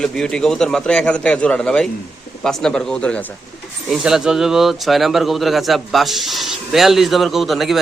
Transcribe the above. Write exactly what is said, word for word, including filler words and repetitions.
Beauty কবুতর মাত্র এক হাজার টাকা জোড়াটা না ভাই? পাঁচ নাম্বার কবুতর কাছা ইনশাল্লাহ চলে যাবো ছয় নাম্বার কবুতর কাছা, বাস বিয়াল্লিশ দামের কবুতর নাকি ভাই?